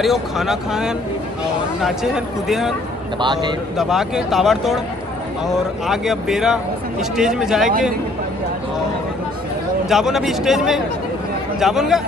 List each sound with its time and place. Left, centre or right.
0.0 s speech: centre
3.2 s speech: centre
3.7 s speech: centre
9.8 s speech: centre